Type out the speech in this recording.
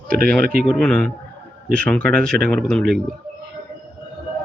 তো এটাকে আমরা কী করবো না, যে সংখ্যাটা আছে সেটাকে আমরা প্রথমে লিখবো।